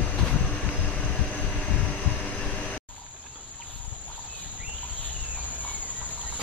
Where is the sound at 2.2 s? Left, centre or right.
Left.